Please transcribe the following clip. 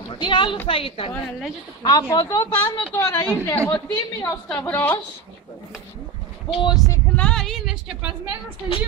Τι άλλο θα ήταν. Από εδώ πάνω τώρα είναι ο Τίμιος Σταυρός, που συχνά είναι σκεπασμένος τελείως.